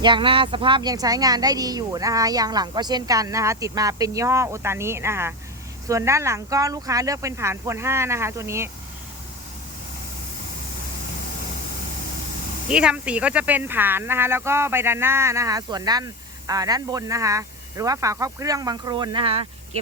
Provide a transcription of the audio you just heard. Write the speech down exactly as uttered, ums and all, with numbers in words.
ยางหน้าสภาพยังใช้งานได้ดีอยู่นะคะยางหลังก็เช่นกันนะคะ ติดมาเป็นยี่ห้อโอตานินะคะ ส่วนด้านหลังก็ลูกค้าเลือกเป็นผานพวนห้านะคะ ตัวนี้ ที่ทำสีก็จะเป็นผานนะคะ แล้วก็ใบด้านหน้านะคะ ส่วนด้านด้านบนนะคะ หรือว่าฝาครอบเครื่องบางโครนนะคะเก็บ